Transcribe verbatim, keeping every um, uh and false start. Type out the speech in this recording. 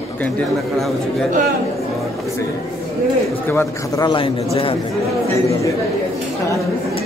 Canteen में खड़ा हो चुके हैं और उसके बाद खतरा लाइन है, जहर।